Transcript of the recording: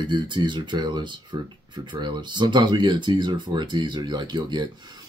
We do teaser trailers for trailers. Sometimes we get a teaser for a teaser. Like you'll get